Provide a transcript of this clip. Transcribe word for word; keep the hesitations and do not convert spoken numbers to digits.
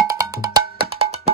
(no speech)